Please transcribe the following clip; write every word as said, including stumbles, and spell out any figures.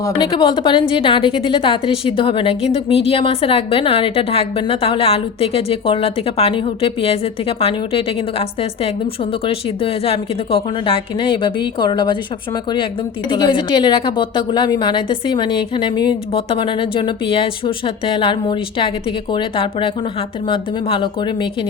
অনেকে বলতে পারেন যে না ঢেকে দিলে তাড়াতাড়ি সিদ্ধ হবে না, কিন্তু মিডিয়াম আঁচে রাখবেন আর এটা ঢাকবেন না, তাহলে আলুর থেকে যে করলা থেকে পানি উঠে, পেঁয়াজের থেকে পানি উঠে, এটা কিন্তু আস্তে আস্তে একদম সুন্দর করে সিদ্ধ হয়ে যায়। আমি কিন্তু কখনো ঢাকি না, এভাবেই করলা ভাজি সবসময় করি, একদম তিতো। এদিকে ওই যে টেলে রাখা ভর্তাগুলো আমি বানাইতেছি, মানে এখানে আমি ভর্তা বানানোর জন্য পেঁয়াজ, সরষের তেল আর মরিচটা আগে থেকে করে তারপর এখন হাতের মাধ্যমে ভালো করে মেখে।